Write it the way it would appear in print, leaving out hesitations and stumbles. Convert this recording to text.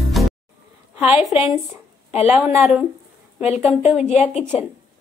Hi friends, ఎలా ఉన్నారు? Welcome to Vijaya kitchen.